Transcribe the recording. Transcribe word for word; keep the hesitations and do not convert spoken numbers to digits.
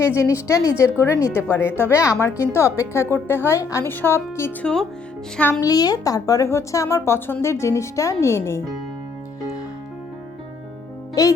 সেই জিনিসটা নিজের করে নিতে পারে। তবে আমার কিন্তু অপেক্ষা করতে হয়, আমি সব কিছু সামলিয়ে তারপরে হচ্ছে আমার পছন্দের জিনিসটা নিয়ে নিই। এই।